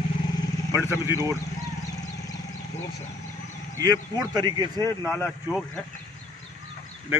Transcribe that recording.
मंडी समिति रोड, ये पूर्ण तरीके से नाला चौक है।